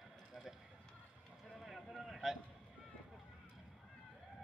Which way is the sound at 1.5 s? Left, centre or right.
Centre.